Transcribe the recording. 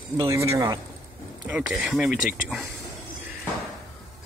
Believe it or not. Okay, maybe take two.